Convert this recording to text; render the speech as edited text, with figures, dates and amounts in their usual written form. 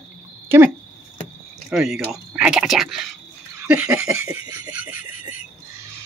Come here. There you go. I gotcha.